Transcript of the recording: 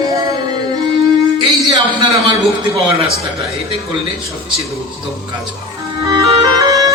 এই যে আপনার আমার ভক্তি পাওয়ার রাস্তাটা, এটা করলে সবচেয়ে উত্তম কাজ হয়।